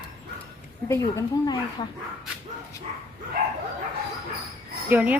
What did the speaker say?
มันไปอยู่กันข้างในค่ะ เดี๋ยวนี้